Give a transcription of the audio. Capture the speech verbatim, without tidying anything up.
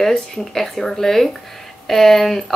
Die vind ik echt heel erg leuk. En